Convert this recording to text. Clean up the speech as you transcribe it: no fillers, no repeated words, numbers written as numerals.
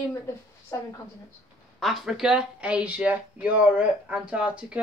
The seven continents. Africa, Asia, Europe, Antarctica.